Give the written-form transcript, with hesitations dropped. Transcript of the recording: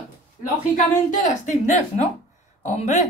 Lógicamente la Steam Deck, ¿no? Hombre.